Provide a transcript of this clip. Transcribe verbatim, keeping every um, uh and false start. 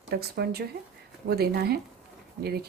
Tux point जो है वो देना है। ये देखिए।